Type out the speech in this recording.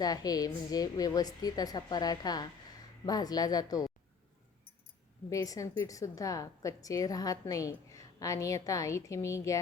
आहे, म्हणजे व्यवस्थित असा पराठा भाजला जातो. बेसन पीठसुद्धा कच्चे राहत नाही. आणि आता इथे मी गॅस.